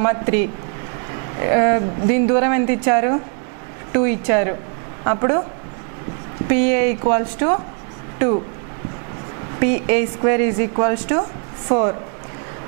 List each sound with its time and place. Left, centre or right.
0.0 s a woman's voice: centre
6.4 s a woman's voice: centre
9.6 s a woman's voice: centre